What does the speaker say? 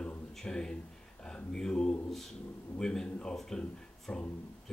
On the chain, mules, women often from